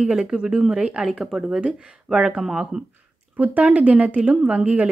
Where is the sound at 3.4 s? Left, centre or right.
Right.